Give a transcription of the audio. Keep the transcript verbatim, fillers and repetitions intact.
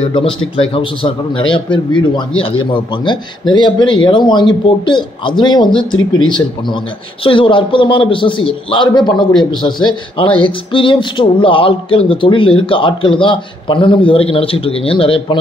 Domestic like ஹவுசஸாக இருக்கட்டும், நிறையா பேர் வீடு வாங்கி அதிகமாக வைப்பாங்க. நிறையா பேர் இடம் வாங்கி போட்டு அதுலேயும் வந்து திருப்பி ரீசேல் பண்ணுவாங்க. ஸோ இது ஒரு அற்புதமான பிஸ்னஸ், எல்லாருமே பண்ணக்கூடிய பிஸ்னஸ். ஆனால் எக்ஸ்பீரியன்ஸ்டு உள்ள ஆட்கள், இந்த தொழிலில் இருக்க ஆட்கள் தான் பண்ணணும் இது வரைக்கும் நினச்சிக்கிட்டு இருக்கீங்க. நிறைய பணம்.